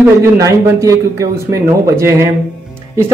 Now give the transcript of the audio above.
Value 9 बनती है क्योंकि उसमें 9 बजे हैं। इस।